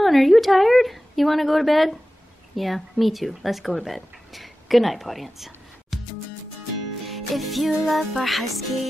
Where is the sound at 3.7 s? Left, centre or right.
Centre.